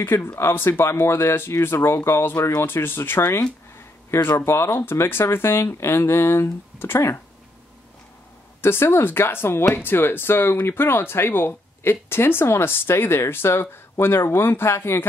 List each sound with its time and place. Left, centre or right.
0.0 s speech: left
8.5 s speech: left